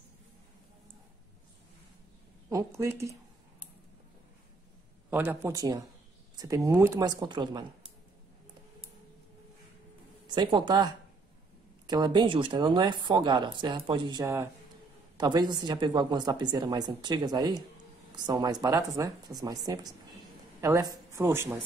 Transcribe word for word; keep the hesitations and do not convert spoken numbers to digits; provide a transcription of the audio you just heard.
Um clique. Olha a pontinha. Você tem muito mais controle, mano. Sem contar que ela é bem justa, ela não é folgada. Você já pode já... Talvez você já pegou algumas lapiseiras mais antigas aí, que são mais baratas, né? Essas mais simples. Ela é frouxa, mas.